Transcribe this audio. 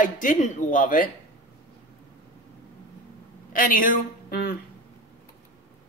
I didn't love it. Anywho,